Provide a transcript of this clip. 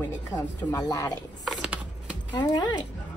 When it comes to my lattes. All right.